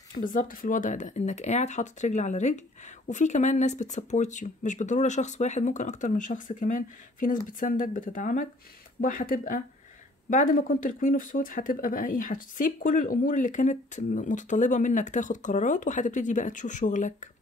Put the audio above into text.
بالظبط في الوضع ده، انك قاعد حاطط رجل على رجل، وفي كمان ناس بت support you، مش بالضرورة شخص واحد، ممكن أكتر من شخص كمان، في ناس بتساندك بتدعمك. وهتبقى بعد ما كنت ال Queen of Swords هتبقى بقى إيه؟ هتسيب كل الأمور اللي كانت متطلبه منك تاخد قرارات، وهتبتدي بقى تشوف شغلك.